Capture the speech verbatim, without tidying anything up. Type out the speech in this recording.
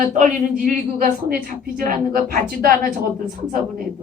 떨리는지 일일구가 손에 잡히질 않는 거야. 받지도 않아. 저것들 삼, 사 분 해도.